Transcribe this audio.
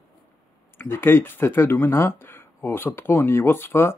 لكي تستفادوا منها، وصدقوني وصفة.